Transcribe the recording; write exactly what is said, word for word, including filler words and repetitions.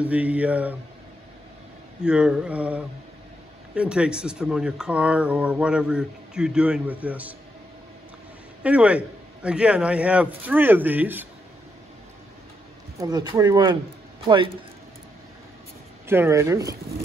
The uh, your uh, intake system on your car or whatever you're, you're doing with this. Anyway, again, I have three of these of the twenty-one plate generators.